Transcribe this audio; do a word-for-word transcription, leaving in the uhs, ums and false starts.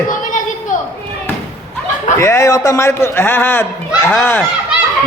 এই অত মার, হ্যাঁ হ্যাঁ হ্যাঁ।